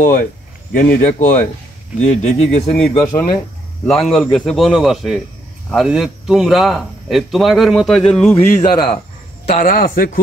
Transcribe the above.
কয় জ্ঞানীরে কয় যে ঢেকি গেছে নির্বাসনে, লাঙ্গল গেছে বনবাসে, আর যে তোমরা এই তোমাদের মতো যে লুভি যারা, তারা আছে।